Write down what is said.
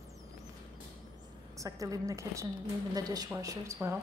Looks like they're leaving the kitchen, leaving the dishwasher as well.